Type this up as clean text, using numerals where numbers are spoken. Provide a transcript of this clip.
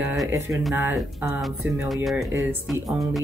If you're not familiar, is the only